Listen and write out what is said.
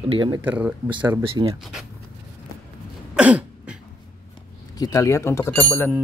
Diameter besar besinya. Kita lihat untuk ketebalan.